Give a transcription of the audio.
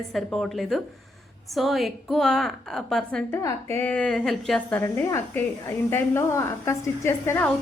సరిపోవట్లేదు. సో ఎక్కువ పర్సెంట్ అక్కే హెల్ప్ చేస్తారండి. అక్క ఇన్ టైంలో అక్క స్టిచ్ చేస్తేనే.